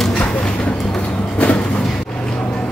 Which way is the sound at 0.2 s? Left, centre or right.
Left.